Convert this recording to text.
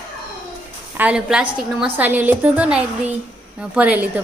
આ ઓલું પ્લાસ્ટિકનું મસાલિયું લીધું હતું ને એક દી, ભરે લીધું.